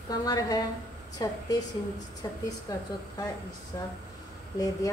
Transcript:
कमर है 36 इंच, 36 का चौथा हिस्सा ले दिया।